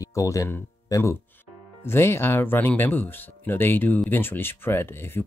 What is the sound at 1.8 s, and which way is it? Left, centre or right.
Speech, left.